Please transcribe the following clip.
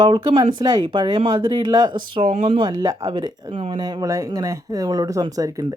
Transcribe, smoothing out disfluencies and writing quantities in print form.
അവൾക്ക് മനസ്സിലായി പഴയ മാതിരിയുള്ള സ്ട്രോങ് ഒന്നും അല്ല അവർ ഇങ്ങനെ ഇവളെ ഇങ്ങനെ ഇവളോട് സംസാരിക്കുന്നുണ്ട്.